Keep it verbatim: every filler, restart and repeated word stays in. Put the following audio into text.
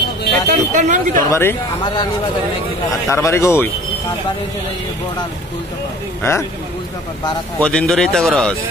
তোর বাড়ি? আমার রানীবাজার। আর তার বাড়ি কই? তার বাড়ি হচ্ছে বড়াল। হ্যাঁ, কদিন ধরে এটা করস?